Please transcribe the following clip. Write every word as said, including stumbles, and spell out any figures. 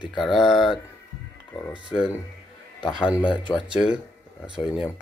Karat, corrosion, tahan banyak cuaca. So ini yang.